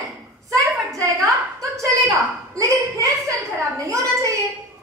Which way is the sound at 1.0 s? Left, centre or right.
Right.